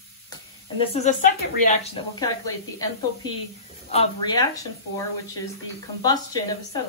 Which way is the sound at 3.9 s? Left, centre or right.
Centre.